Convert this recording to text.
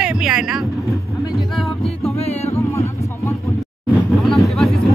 এমনি আয় না। আমি যেটা ভাবছি তবে এরকম আমি সম্মান করি। আমার নাম দেবাশিস।